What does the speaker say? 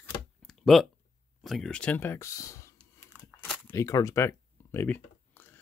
But I think there's 10 packs, 8 cards back, maybe.